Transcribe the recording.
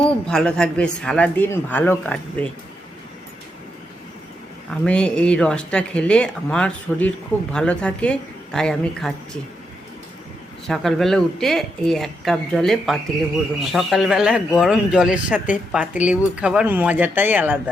খুব ভালো থাকবে, সারাদিন ভালো কাটবে। আমি এই রসটা খেলে আমার শরীর খুব ভালো থাকে, তাই আমি খাচ্ছি। সকালবেলা উঠে এই এক কাপ জলে পাতিলেবুর রস। সকালবেলা গরম জলের সাথে পাতিলেবু খাবার মজাটাই আলাদা।